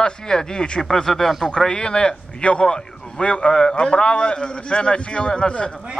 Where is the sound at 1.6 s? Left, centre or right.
Centre.